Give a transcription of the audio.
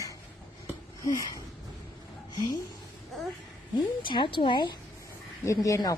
เฮ้ยเช้าสวย เย็นๆออก